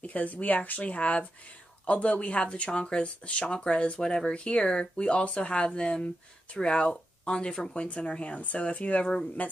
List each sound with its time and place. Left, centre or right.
0.0 s speech: left